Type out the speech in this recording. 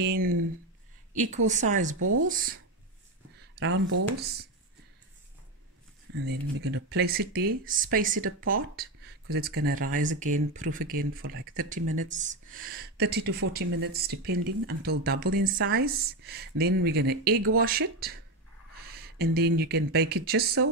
In equal size balls, round balls, and then we're going to place it there, space it apart because it's going to rise again, proof again for like 30 minutes, 30 to 40 minutes depending, until double in size. Then we're going to egg wash it, and then you can bake it just so.